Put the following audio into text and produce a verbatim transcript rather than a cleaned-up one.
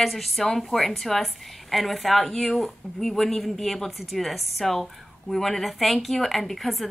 Guys are so important to us, and without you, we wouldn't even be able to do this. So we wanted to thank you, and because of